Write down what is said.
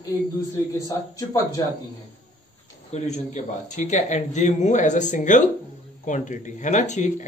एक दूसरे के साथ चिपक जाती हैं कोलिजन के बाद, ठीक है, and they move as a single quantity, है ना, ठीक।